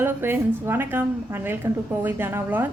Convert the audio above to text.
Hello friends, வணக்கம் and welcome to Kovai Dhana vlog.